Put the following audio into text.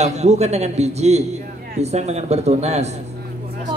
Jambu kan dengan biji, pisang dengan bertunas.